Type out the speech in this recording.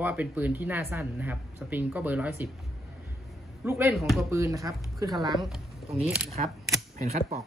ว่าเป็นปืนที่หน้าสั้นนะครับ สปริงก็เบอร์110ลูกเล่นของตัวปืนนะครับขึ้นคันลังตรงนี้นะครับ แผ่นคัดปอก